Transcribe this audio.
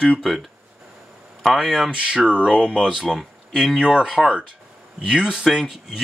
Stupid. I am sure, O Muslim, in your heart, you think